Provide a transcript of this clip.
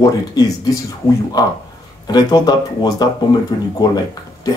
What it is. This is who you are. And I thought that was that moment when you go like, damn.